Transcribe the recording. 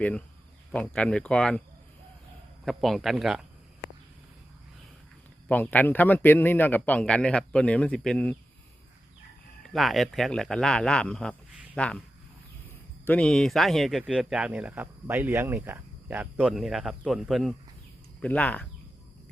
เป็นป้องกันไว้ก่อน ถ้าป้องกันก็ ป้องกันถ้ามันเป็นนี่เนาะกับป้องกันนะครับ ตัวนี้มันสิเป็น ล่าแอทแทกและก็ล่าล่ามครับล่าม ตัวนี้สาเหตุก็เกิดจากนี่แหละครับ ใบเหลียงนี่ค่ะ จากต้นนี่แหละครับต้นเพิ่น เป็นล่า